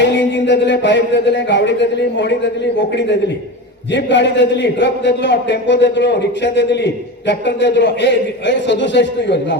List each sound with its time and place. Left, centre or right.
0.0 s a man's voice: left
3.9 s a man's voice: left